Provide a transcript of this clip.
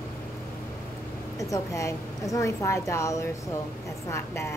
It's okay. It's only $5, so that's not bad.